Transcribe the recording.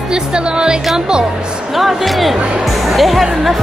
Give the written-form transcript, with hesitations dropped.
Just stealing all their gumballs. No, I didn't. They had enough.